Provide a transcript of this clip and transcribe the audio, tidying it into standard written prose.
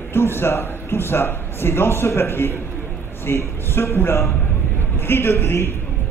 Tout ça, c'est dans ce papier. C'est ce poulain, gris de gris.